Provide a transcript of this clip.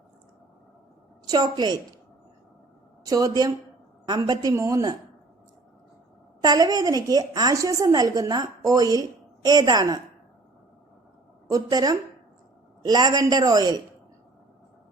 Chocolate. ചോദ്യം 53. തലവേദനയ്ക്ക് ആശ്വാസം നൽകുന്ന ഓയിൽ ഏതാണ്? ഉത്തരം ലാവൻഡർ ഓയിൽ.